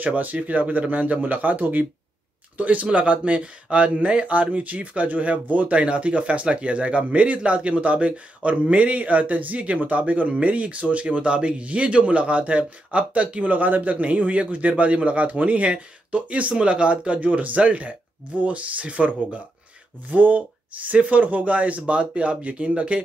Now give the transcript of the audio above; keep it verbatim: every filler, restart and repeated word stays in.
शहबाज शरीफ के साहब के दरमियान जब मुलाकात होगी तो इस मुलाकात में नए आर्मी चीफ का जो है वो तैनाती का फैसला किया जाएगा। मेरी इत्तलात के मुताबिक और मेरी तजज़िए के मुताबिक और मेरी एक सोच के मुताबिक ये जो मुलाकात है, अब तक की मुलाकात अभी तक नहीं हुई है, कुछ देर बाद ये मुलाकात होनी है, तो इस मुलाकात का जो रिज़ल्ट है वो सिफर होगा, वो सिफर होगा, इस बात पे आप यकीन रखें।